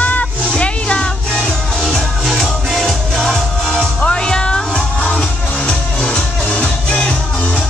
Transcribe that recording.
There you go. Oreo.